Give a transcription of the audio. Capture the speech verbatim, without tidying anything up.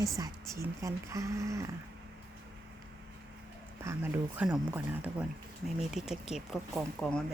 ศาสตร์จีนกันค่ะ พามาดูขนมก่อนนะทุกคน ไม่มีที่จะเก็บก็กองกองไว้